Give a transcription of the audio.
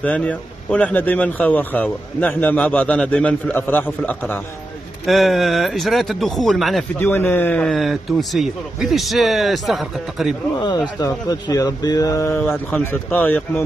الثانية، ونحن دايما خاوة خاوة، نحن مع بعضنا دايما في الأفراح وفي الأقراح. إجراءات الدخول معنا في الديوان التونسية قديش استغرقت تقريبا؟ ما استغرقتش يا ربي، واحد 5 دقائق.